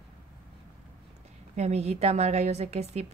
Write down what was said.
Mi amiguita Marga, yo sé que es tipo.